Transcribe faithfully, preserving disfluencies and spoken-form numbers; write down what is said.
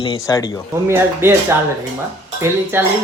સાડીઓ. મમ્મી આજ બે ચાલ એમાં પેલી ચાલ.